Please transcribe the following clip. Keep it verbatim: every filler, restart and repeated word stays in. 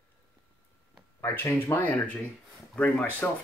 I change my energy, bring myself